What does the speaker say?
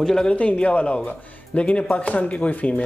मुझे लग रहा था इंडिया वाला होगा, लेकिन ये पाकिस्तान की कोई फीमेल।